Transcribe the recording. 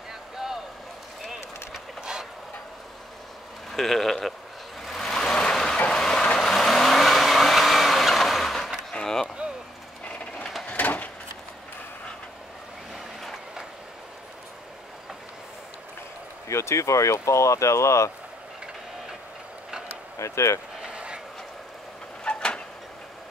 Now go. Well, if you go too far, you'll fall off that log. Right there.